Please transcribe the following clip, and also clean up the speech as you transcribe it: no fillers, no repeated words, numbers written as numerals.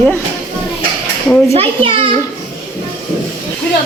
ওই যে।